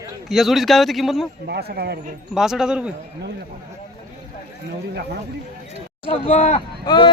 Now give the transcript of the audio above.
या जोडीची काय होती किंमत मग? 62,000 रुपये. 62,000 रुपये. नवरी दाखवा ना पुढे.